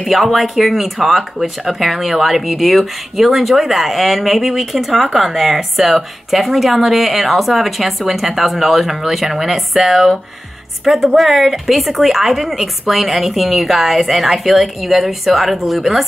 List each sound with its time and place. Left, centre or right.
0.0 s speech: centre